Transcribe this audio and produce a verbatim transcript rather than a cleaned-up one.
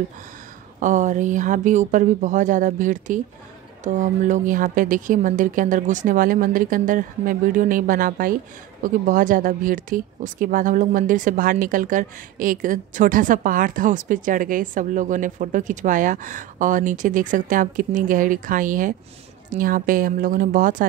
और यहाँ भी ऊपर भी बहुत ज़्यादा भीड़ थी। तो हम लोग यहाँ पे देखिए मंदिर के अंदर घुसने वाले, मंदिर के अंदर मैं वीडियो नहीं बना पाई क्योंकि बहुत ज़्यादा भीड़ थी। उसके बाद हम लोग मंदिर से बाहर निकलकर एक छोटा सा पहाड़ था उस पर चढ़ गए, सब लोगों ने फ़ोटो खिंचवाया। और नीचे देख सकते हैं आप कितनी गहरी खाई है। यहाँ पे हम लोगों ने बहुत सारे।